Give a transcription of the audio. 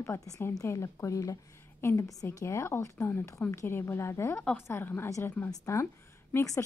Albatta sizlar ham tayyorlab ko'ringlar. Endi bizga 6 dona tuxum kerak bo'ladi. Oq sarig'ini ajratmasdan mikser.